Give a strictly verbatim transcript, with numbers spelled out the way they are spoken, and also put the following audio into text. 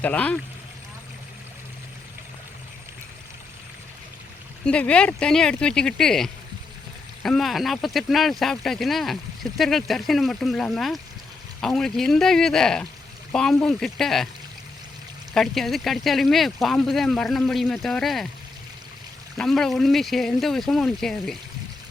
இந்த வேர் தனியாக எடுத்து வச்சுக்கிட்டு நம்ம நாற்பத்தெட்டு நாள் சாப்பிட்டாச்சுன்னா சித்தர்கள் தரிசனம் மட்டும் இல்லாமல் அவங்களுக்கு எந்த வித பாம்பும் கிட்ட கடிக்காது. கடித்தாலுமே பாம்பு தான் மரணம் முடியுமே தவிர நம்மளை ஒன்றுமே செய்ய எந்த விஷமும் ஒன்றும் செய்யாது.